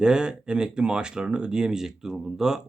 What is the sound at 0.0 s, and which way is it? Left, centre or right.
Speech, centre.